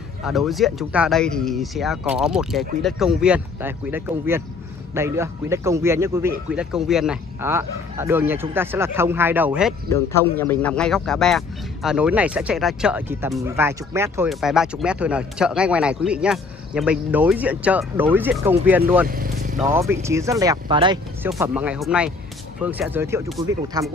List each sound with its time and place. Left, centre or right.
0.2 s a man's voice: centre
19.0 s vehicle: right
19.6 s a man's voice: centre